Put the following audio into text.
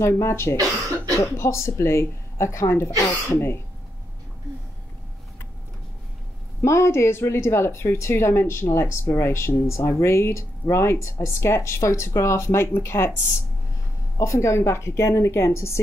No magic, but possibly a kind of alchemy. My ideas really develop through two-dimensional explorations. I read, write, I sketch, photograph, make maquettes, often going back again and again to see